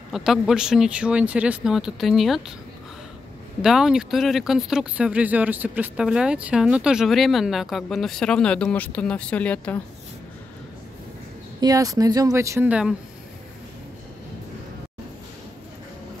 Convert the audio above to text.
А так больше ничего интересного тут и нет. Да, у них тоже реконструкция в Резервсе, представляете? Ну, тоже временная, как бы, но все равно, я думаю, что на все лето. Ясно, идем в H&M.